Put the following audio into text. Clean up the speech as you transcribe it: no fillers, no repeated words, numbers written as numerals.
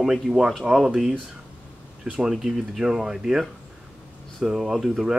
Won't make you watch all of these. Just want to give you the general idea. So I'll do the rest.